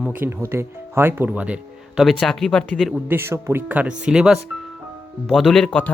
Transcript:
সম্মুখীন হতে হয় পড়ুয়াদের। তবে চাকরি প্রার্থীদের উদ্দেশ্য পরীক্ষার সিলেবাস বদলের কথা।